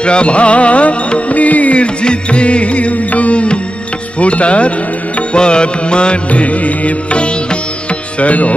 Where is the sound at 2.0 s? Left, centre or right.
Left.